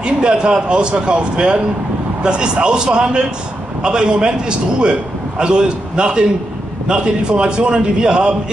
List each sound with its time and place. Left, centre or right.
0.0 s a man's voice: right